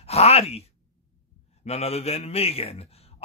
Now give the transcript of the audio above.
Hottie, none other than Megan.